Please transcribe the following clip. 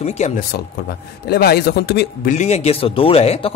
তুমি কেমনে সলভ করবা? তাহলে ভাই, যখন তুমি বিল্ডিংয়ে গেছো দৌড়ায়, তখন।